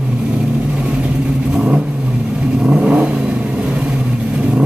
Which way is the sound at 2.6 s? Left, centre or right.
Right.